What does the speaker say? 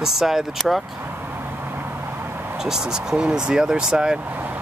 This side of the truck, just as clean as the other side.